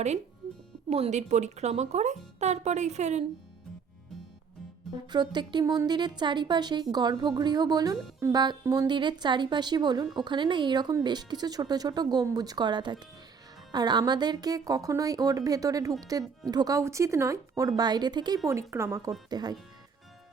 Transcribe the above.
করেন, মন্দির পরিক্রমা করে তারপরেই ফেরেন। প্রত্যেকটি মন্দিরের চারিপাশেই গর্ভগৃহ বলুন বা মন্দিরের চারিপাশেই বলুন, ওখানে না এইরকম বেশ কিছু ছোট ছোট গম্বুজ করা থাকে। আর আমাদেরকে কখনোই ওর ভেতরে ঢোকা উচিত নয়, ওর বাইরে থেকেই পরিক্রমা করতে হয়।